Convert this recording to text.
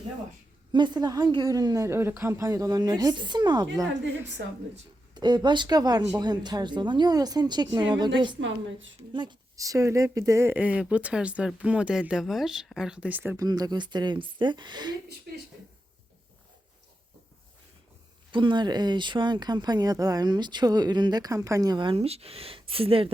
Bile var. Mesela hangi ürünler öyle kampanyada olanlar? Hepsi. Hepsi mi abla? Genelde hepsi ablacığım. Başka var mı bohem tarzı olan? Yok yok, seni çekmiyorum abla. Şey mi, nakit mi almayı düşünüyorsun? Nakit. Şöyle bir de bu tarz var. Bu modelde var. Arkadaşlar, bunu da göstereyim size. 75 bin. Bunlar şu an kampanyadalarmış. Çoğu üründe kampanya varmış. Sizler de